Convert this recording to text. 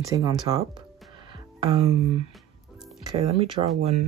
On top. Okay, let me draw one.